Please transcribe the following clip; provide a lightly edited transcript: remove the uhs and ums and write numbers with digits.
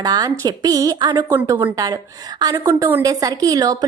అని చెప్పి అనుకుంటూ ఉంటాడు. అనుకుంటూ ఉండేసరికి ఈ లోపల.